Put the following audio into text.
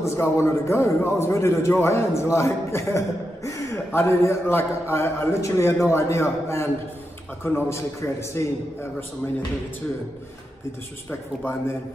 This guy wanted to go. I was ready to draw hands. Like, I didn't, like, I literally had no idea, and I couldn't obviously create a scene at WrestleMania 32 and be disrespectful by then.